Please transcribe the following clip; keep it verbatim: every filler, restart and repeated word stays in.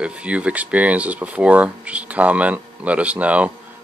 If you've experienced this before, just comment, let us know.